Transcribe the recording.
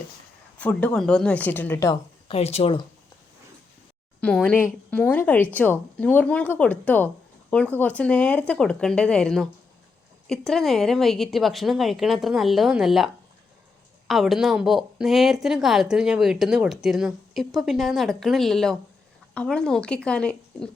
Food കൊണ്ടുവന്ന് വെച്ചിട്ടുണ്ട് കേട്ടോ, കഴിച്ചോളൂ. മോനെ, മോന് കഴിച്ചോ? നൂർമോൾക്ക് കൊടുത്തോ? ഓൾക്ക് കുറച്ച് നേരത്തെ കൊടുക്കേണ്ടതായിരുന്നു. ഇത്ര നേരം വൈകിട്ട് ഭക്ഷണം കഴിക്കണ അത്ര നല്ലതൊന്നല്ല. അവിടുന്നാവുമ്പോൾ നേരത്തിനും കാലത്തിനും ഞാൻ വീട്ടിൽ നിന്ന് കൊടുത്തിരുന്നു. ഇപ്പോൾ പിന്നെ അത് നടക്കണില്ലല്ലോ. അവളെ നോക്കിക്കാൻ.